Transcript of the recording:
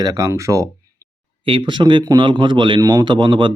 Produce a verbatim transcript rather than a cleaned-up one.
একাংশ। এই প্রসঙ্গে কুণাল ঘোষ বলেন, মমতা বন্দ্যোপাধ্যায়।